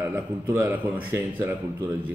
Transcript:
La cultura della conoscenza e la cultura digitale.